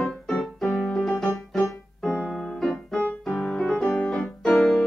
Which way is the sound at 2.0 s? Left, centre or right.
Centre.